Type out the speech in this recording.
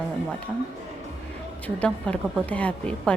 అనమాట. చూద్దాం, పడకపోతే హ్యాపీ.